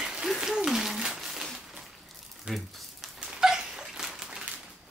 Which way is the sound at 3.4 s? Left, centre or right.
Centre.